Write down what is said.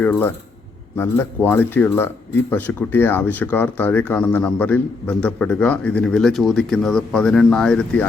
നല്ല ക്വാളിറ്റിയുള്ള ഈ പശുക്കുട്ടിയെ ആവശ്യക്കാർ താഴെ കാണുന്ന നമ്പറിൽ ബന്ധപ്പെടുക. ഇതിന് വില ചോദിക്കുന്നത് 18,000.